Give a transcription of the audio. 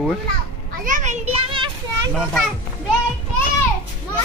जब इंडिया में एक्सीडेंट होता है बेटे।